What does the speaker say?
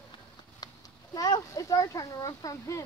Now it's our turn to run from him.